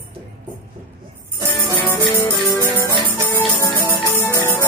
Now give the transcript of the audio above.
(no speech)